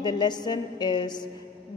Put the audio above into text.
The lesson is